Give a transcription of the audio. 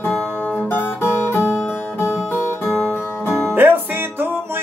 Eu sinto muito.